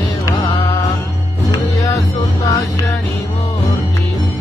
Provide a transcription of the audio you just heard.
देवा, सूर्यसुता शनिमूर्ती.